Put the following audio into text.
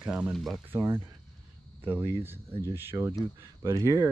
Common buckthorn, the leaves I just showed you. But here